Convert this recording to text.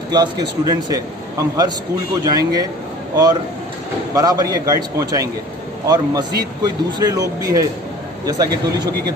Class के students है, हम हर स्कूल को जाएंगे और बराबर ये गाइड्स पहुंचाएंगे। और मज़ीद कोई दूसरे लोग भी है, जैसा कि टोली चौकी के।